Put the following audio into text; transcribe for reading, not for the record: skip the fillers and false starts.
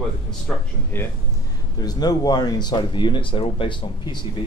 By the construction here, there is no wiring inside of the units, they're all based on PCB.